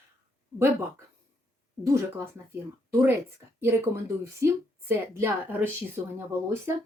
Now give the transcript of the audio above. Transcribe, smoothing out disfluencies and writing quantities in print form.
Бебак. Дуже класна фірма, турецька. І рекомендую всім. Це для розчісування волосся.